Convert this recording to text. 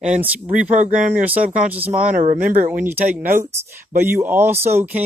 and reprogram your subconscious mind or remember it when you take notes, but you also